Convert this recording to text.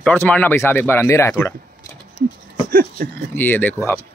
Torch मारना भाई साहब एक बार, अंधेरा है थोड़ा। ये देखो आप।